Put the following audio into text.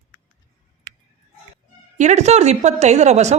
2025ರ ಹೊಸ.